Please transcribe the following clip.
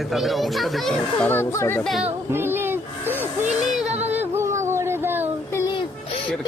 তাদের অবস্থা দেখুন। তার অবস্থা দেখুন। প্লিজ প্লিজ আমাকে ক্ষমা করে দাও প্লিজ।